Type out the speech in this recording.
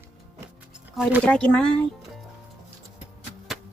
คอยดูจะได้กินไหม